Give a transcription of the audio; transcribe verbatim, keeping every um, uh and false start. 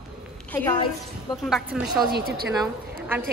Hey guys, welcome back to Michelle's YouTube channel. I'm taking